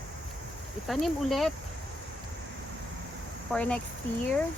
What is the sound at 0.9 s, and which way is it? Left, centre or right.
Speech, centre.